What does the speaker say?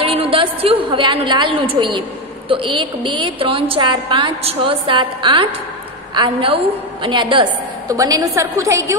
વાદળીનું 10 થયું. હવે આનું લાલનું જોઈએ તો 1, 2, 3, 4, 5, 6, 7, 8, આ 9 અને આ 10, તો બંનેનું સરખું થઈ ગયું.